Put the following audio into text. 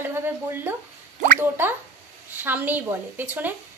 ভালোভাবে বললো, কিন্তু ওটা সামনেই বলে, পেছনে।